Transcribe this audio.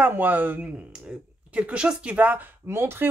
Moi, quelque chose qui va montrer.